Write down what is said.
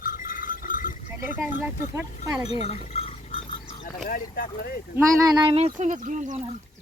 लय टाइम लागतो थोडा पाला घ्यायला. आता गाडीत टाकणार आहे. नाही नाही नाही, मी संगच घेऊन जाणार.